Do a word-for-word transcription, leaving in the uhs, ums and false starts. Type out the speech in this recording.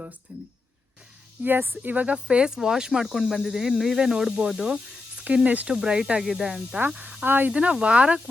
ತೋರಿಸ್ತೀನಿ. ಎಸ್, ಇವಾಗ face wash ಮಾಡ್ಕೊಂಡು ಬಂದಿದ್ದೀನಿ. ನೀವೇ ನೋಡ್ಬೋದು ಸ್ಕಿನ್ ಎಷ್ಟು ಬ್ರೈಟ್ ಆಗಿದೆ ಅಂತ. ಇದನ್ನು ವಾರಕ್ಕೆ.